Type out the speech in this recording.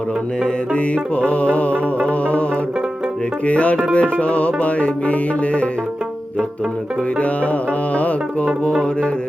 মরণেরই পর রেখে আসবে সবাই মিলে যতন কইরা কবরের।